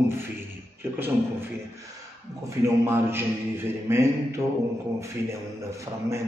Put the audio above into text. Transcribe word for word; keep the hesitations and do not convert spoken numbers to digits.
Confini. Che cos'è un confine? Un confine è un margine di riferimento, un confine è un frammento.